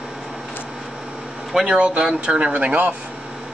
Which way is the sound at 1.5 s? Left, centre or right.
Centre.